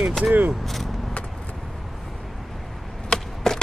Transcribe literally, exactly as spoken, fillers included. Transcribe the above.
Two.